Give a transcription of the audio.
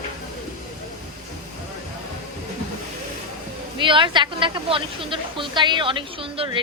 Viewers, এখন দেখাবো অনেক সুন্দর ফুলকারির অনেক সুন্দর।